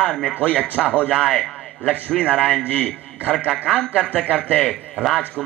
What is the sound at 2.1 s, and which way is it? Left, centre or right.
Speech, left.